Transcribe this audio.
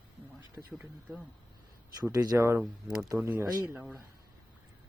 মাছটা ছুটে নি তো। ছুটে যাওয়ার মতনই আছে। এই লাউড়া।